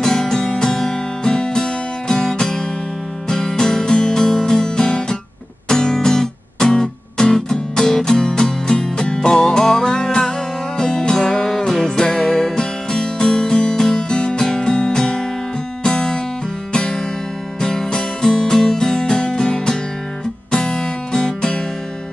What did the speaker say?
Oh, my love.